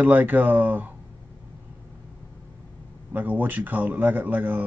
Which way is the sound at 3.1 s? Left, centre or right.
Right.